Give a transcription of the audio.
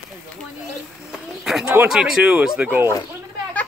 22 is the goal.